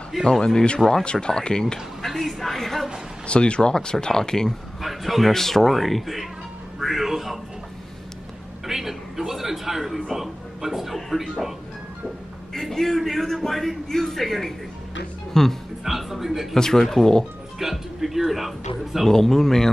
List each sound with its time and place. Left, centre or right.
0.1 s speech: centre
1.0 s speech: left
2.0 s a woman's voice: centre
3.3 s speech: left
4.8 s a man's voice: centre
8.6 s a sound: centre
10.1 s speech: centre
12.5 s a man's voice: centre
15.8 s a man's voice: centre
16.5 s speech: centre
17.6 s a man's voice: centre
19.0 s speech: centre